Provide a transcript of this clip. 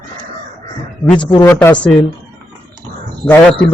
वीज पुरवठा असेल, गावातील.